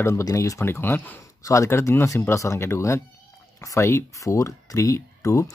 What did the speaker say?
வந்து பார்த்தீங்கன்னா யூஸ் பண்ணிக்கோங்க. ஸோ அதுக்கடுத்து இன்னும் சிம்பிளாக சொல்கிறேன் கேட்டுக்கோங்க. 5 4 3 2.